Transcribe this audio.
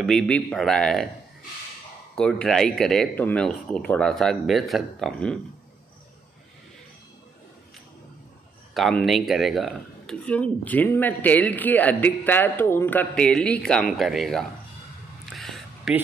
अभी भी पड़ा है, कोई ट्राई करे तो मैं उसको थोड़ा सा बेच सकता हूँ, काम नहीं करेगा। तो क्यों, जिनमें तेल की अधिकता है तो उनका तेल ही काम करेगा।